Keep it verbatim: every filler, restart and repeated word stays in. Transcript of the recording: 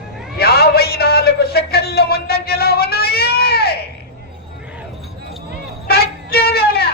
యాభై నాలుగు సెకండ్లు ముందంజలో ఉన్నాయి. తగ్గేదేలే.